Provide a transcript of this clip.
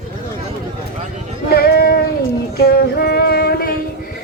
নেই কেহ নেই।